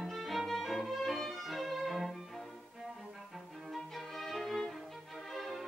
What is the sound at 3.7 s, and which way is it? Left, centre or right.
Music, centre.